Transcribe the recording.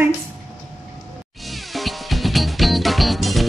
Thanks.